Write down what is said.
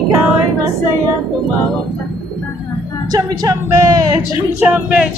Ikaw ay masaya, tumawa ka. Chami chambe, chami chambe.